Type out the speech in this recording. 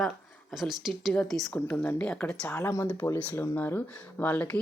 అసలు స్ట్రిక్ట్గా తీసుకుంటుందండి. అక్కడ చాలామంది పోలీసులు ఉన్నారు. వాళ్ళకి.